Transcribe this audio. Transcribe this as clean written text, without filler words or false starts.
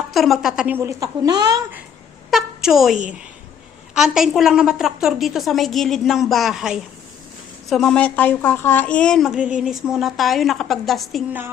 Magtatanim ulit ako ng pakchoy. Antayin ko lang na matraktor dito sa may gilid ng bahay. So mamaya tayo kakain, maglilinis muna tayo, nakapag-dusting na.